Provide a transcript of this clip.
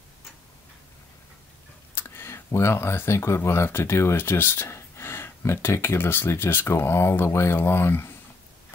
Well, I think what we'll have to do is just meticulously just go all the way along.